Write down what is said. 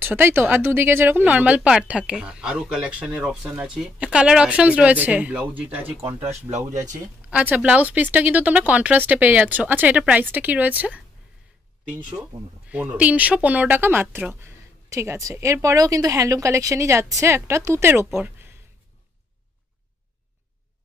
তাই তো? আর দুদিকে যেরকম নর্মাল পার্ট থাকে। হ্যাঁ, আরো কালেকশনের অপশন আছে। কালার অপশনস রয়েছে। ব্লাউজ যেটা আছে, কন্ট্রাস্ট ব্লাউজ আছে। আচ্ছা, ব্লাউজ পিসটা কিন্তু তোমরা কন্ট্রাস্টে পেয়ে যাচ্ছ। আচ্ছা, এটা প্রাইসটা কি রয়েছে? 315। 315 টাকা মাত্র। ঠিক আছে, এরপরেও কিন্তু হ্যান্ডলুম কালেকশনই যাচ্ছে একটা তুতের ওপর।